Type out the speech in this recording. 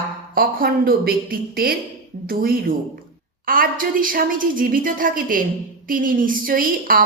অখণ্ড ব্যক্তিত্বের দুই রূপ। আজ যদি স্বামীজি জীবিত থাকিতেন, তিনি নিশ্চয়ই।